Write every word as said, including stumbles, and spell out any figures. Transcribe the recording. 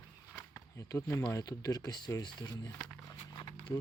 Ні, тут немає, тут дирка з цієї сторони. Тут.